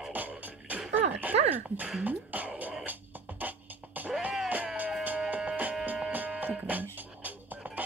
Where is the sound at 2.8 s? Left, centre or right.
Right.